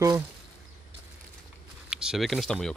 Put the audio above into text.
Se ve que no está muy